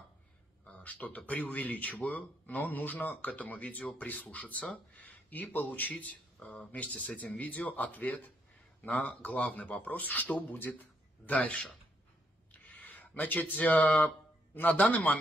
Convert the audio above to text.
Что-то преувеличиваю, но нужно к этому видео прислушаться и получить вместе с этим видео ответ на главный вопрос, что будет дальше. Значит, на данный момент.